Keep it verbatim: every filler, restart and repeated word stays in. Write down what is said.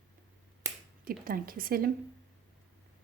Dipten keselim.